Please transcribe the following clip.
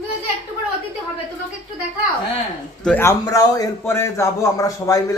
একটু পরে অতিথি হবে, তোমাকে একটু দেখাও। হ্যাঁ। তো আমরাও এরপরে যাব, আমরা সবাই মিলে।